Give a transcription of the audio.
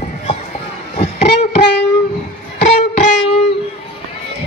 Treng treng treng treng.